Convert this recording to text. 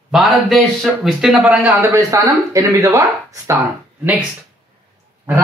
భారతదేశ విస్తీర్ణ పరంగా ఆంధ్రప్రదేశ్ స్థానం 8వ స్థానం. నెక్స్ట్.